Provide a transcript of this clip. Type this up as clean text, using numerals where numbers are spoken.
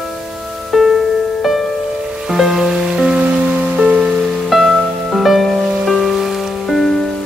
(no speech)